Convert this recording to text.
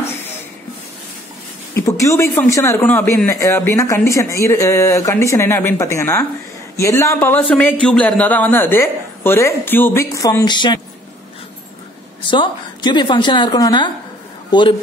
இப்போ கியூபிக் ஃபங்க்ஷனா இருக்கணும் அப்படின்னா கண்டிஷன் என்ன அப்படின்னு பாத்தீங்கன்னா, எல்லா பவர்ஸுமே கியூப்ல இருந்தா தான் வந்து அது ஒரு cubic function. So cubic ஃபங்க்ஷனா இருக்கணும்னா ஒரு